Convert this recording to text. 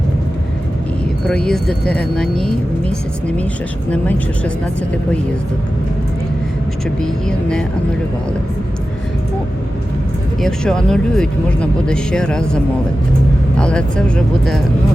І проїздити на ній в місяць не менше 16 поїздок, щоб її не анулювали. Ну, якщо анулюють, можна буде ще раз замовити. Але це вже буде, ну,